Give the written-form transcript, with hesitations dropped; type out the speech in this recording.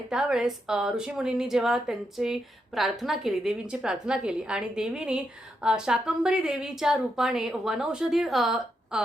त्यावेळेस ऋषीमुनींनी जेव्हा त्यांची प्रार्थना केली, देवींची प्रार्थना केली आणि देवीनी शाकंभरी देवीच्या रूपाने वनौषधी.